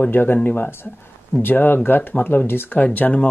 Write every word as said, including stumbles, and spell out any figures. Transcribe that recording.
जगन्निवास। जगत मतलब जिसका जन्म।